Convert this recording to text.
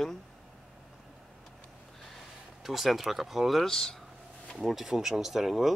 Two central cup holders, multifunction steering wheel.